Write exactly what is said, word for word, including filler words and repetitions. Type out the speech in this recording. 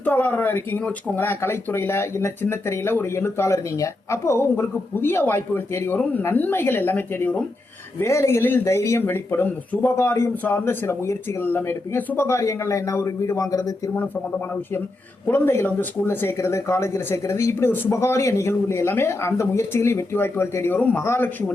எழுத்தாளராக இருக்கீங்கன்னு வச்சுக்கோங்களேன், கலைத்துறையில இல்ல சின்ன திரையில ஒரு எழுத்தாளர் நீங்க. அப்போ உங்களுக்கு புதிய வாய்ப்புகள் தேடி வரும், நன்மைகள் எல்லாமே தேடி வரும். வேலைகளில் தைரியம் வெளிப்படும். சுபகாரியம் சார்ந்த சில முயற்சிகள் எல்லாமே எடுப்பீங்க. சுபகாரியங்கள்ல என்ன, ஒரு வீடு வாங்குறது, திருமணம் சம்பந்தமான விஷயம், குழந்தைகளை வந்து ஸ்கூல்ல சேர்க்கிறது, காலேஜில் சேர்க்கிறது, இப்படி ஒரு சுபகாரிய நிகழ்வுகள் எல்லாமே அந்த முயற்சிகளில் வெற்றி வாய்ப்புகள் தேடி வரும். மகாலட்சுமி.